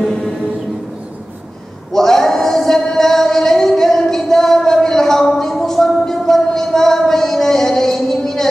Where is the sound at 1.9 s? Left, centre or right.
Centre.